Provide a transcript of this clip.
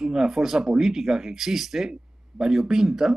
Una fuerza política que existe, variopinta.